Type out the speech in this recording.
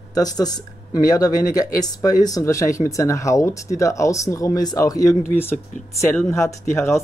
Dass das mehr oder weniger essbar ist und wahrscheinlich mit seiner Haut, die da außenrum ist, auch irgendwie so Zellen hat, die heraus.